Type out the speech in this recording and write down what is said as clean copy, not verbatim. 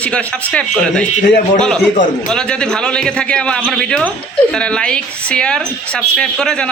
করে সাবস্ক্রাইব করে দেয়। মিস্ত্রি বড় বলো। দিয়ে করবো। বলো, যদি ভালো লেগে থাকে আমার ভিডিও, তাহলে like, share, subscribe করে জানা।